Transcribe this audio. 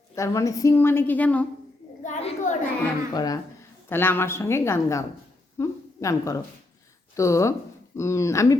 তার মানে সিং মানে কি জানো? গান করা। গান করা। তাহলে আমার সঙ্গে গান গাও, গান করো। তো আমি।